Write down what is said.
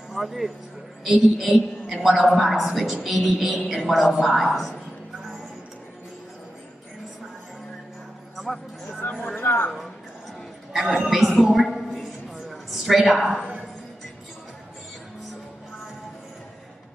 عالی. 88 and 105 switch. 88 and 105. Everyone face forward, straight up.